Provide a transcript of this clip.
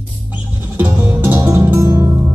(no speech)